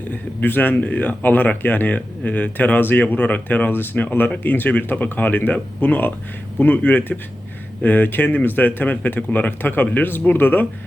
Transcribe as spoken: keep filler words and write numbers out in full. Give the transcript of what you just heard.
Düzen alarak, yani teraziye vurarak, terazisini alarak ince bir tabak halinde bunu bunu üretip kendimiz de temel petek olarak takabiliriz. Burada da.